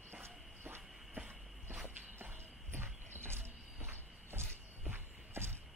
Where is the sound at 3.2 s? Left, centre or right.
Right.